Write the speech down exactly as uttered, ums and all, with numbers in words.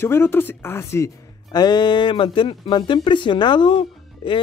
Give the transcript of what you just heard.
Ver otros. Ah, sí. Eh, mantén, mantén presionado.